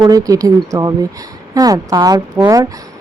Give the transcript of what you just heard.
করে কেটে দিতে হবে। হ্যাঁ, তারপর।